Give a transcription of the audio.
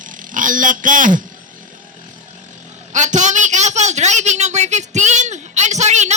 Alaka. Atomic Apple driving number 15. I'm sorry,